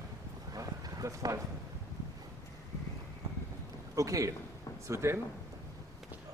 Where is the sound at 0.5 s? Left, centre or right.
Right.